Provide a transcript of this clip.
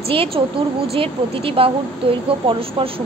যে চতুর্ভুজের প্রতিটি বাহুর দৈর্ঘ্য পরস্পর।